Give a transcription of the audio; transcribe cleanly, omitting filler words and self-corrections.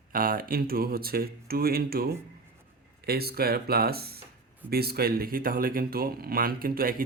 Into হচ্ছে two into A square plus B square লিখি, তাহলে কিন্তু মান কিন্তু একই।